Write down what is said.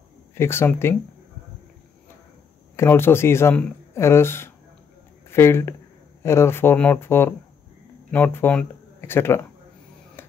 Fix something. You can also see some errors, failed, error 404, not found, etc.